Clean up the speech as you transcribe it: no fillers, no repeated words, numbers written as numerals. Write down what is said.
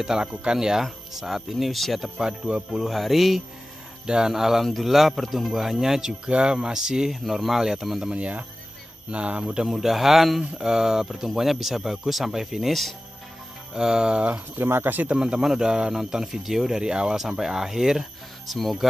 Kita lakukan ya. Saat ini usia tepat 20 hari dan alhamdulillah pertumbuhannya juga masih normal ya teman-teman ya. Nah, mudah-mudahan pertumbuhannya bisa bagus sampai finish. Terima kasih teman-teman udah nonton video dari awal sampai akhir. Semoga